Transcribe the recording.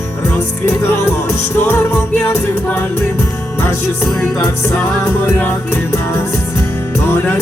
Розквітало штормом п'ятибальним, наші сни так само, як і нас. Доля.